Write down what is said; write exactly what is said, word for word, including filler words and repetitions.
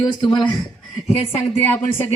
दिवस तुम्हाला हे सांगते आपण सगळे.